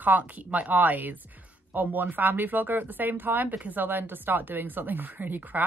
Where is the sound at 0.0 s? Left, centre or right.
Right.